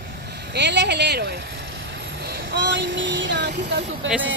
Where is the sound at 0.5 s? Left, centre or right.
Right.